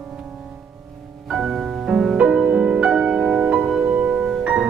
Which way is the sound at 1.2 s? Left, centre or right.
Centre.